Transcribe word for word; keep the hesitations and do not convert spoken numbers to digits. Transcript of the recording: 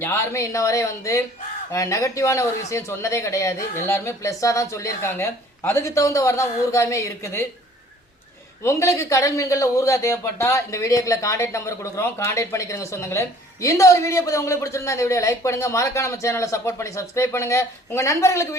யாருமே இன்ன வரை வந்து நெகட்டிவான ஒரு விஷயம் சொன்னதே கிடையாது. எல்லாருமே ப்ளஸ்ஸாக தான் சொல்லியிருக்காங்க. அதுக்கு தகுந்தவாறு தான் ஊறுகாயுமே இருக்குது. உங்களுக்கு கடல் மீன்களில் ஊறுகாய் தேவைப்பட்டா இந்த வீடியோக்குள்ள கான்டாக்ட் நம்பர் கொடுக்குறோம், கான்டாக்ட் பண்ணிக்கிறேங்க சொந்தங்களே. இந்த ஒரு வீடியோ பற்றி உங்களுக்கு பிடிச்சிருந்தா இந்த வீடியோ லைக் பண்ணுங்க. மறக்காம நம்ம சேனலை சப்போர்ட் பண்ணி சப்ஸ்கிரைப் பண்ணுங்க. உங்க நண்பர்களுக்கு.